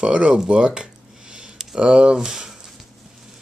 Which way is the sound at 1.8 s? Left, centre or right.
Right.